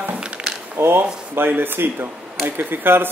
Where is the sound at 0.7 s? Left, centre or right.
Right.